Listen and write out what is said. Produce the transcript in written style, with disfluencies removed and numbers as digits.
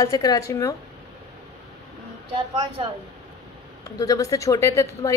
से कराची में हो? 4-5 साल। तो जब उससे छोटे थे तो तुम्हारी।